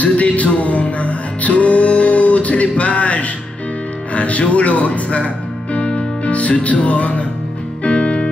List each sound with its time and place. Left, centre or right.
0.0 s music: left